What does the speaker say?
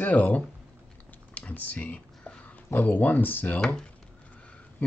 Sill, let's see, level 1 Sill.